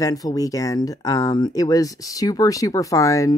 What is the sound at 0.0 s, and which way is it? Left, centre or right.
Speech, centre.